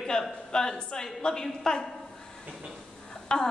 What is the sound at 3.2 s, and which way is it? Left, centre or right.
Throat clearing, centre.